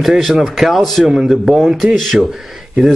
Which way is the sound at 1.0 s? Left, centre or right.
Centre.